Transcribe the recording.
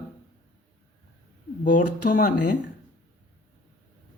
বর্তমানে।